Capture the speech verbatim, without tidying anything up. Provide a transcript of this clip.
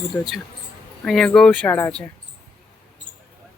બધો છે. અહીંયા ગૌશાળા છે.